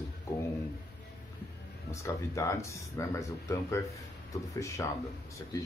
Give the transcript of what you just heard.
Com umas cavidades, né? Mas o tampo é todo fechado. Isso aqui.